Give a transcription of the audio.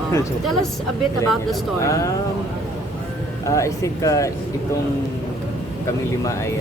Tell us a bit about the story. I think itong kami lima ay